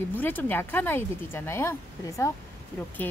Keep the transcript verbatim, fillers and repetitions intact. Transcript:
물에 좀 약한 아이들이잖아요. 그래서 이렇게.